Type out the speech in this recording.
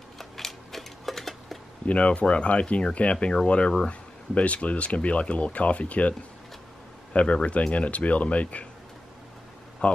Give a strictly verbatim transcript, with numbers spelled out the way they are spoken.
You know, if we're out hiking or camping or whatever, basically this can be like a little coffee kit. Have everything in it to be able to make hot